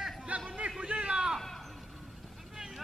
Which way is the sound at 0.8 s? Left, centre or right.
Right.